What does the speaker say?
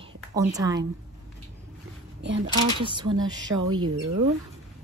On time. And I just want to show you.